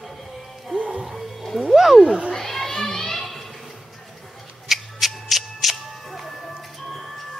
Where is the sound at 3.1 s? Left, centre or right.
Centre.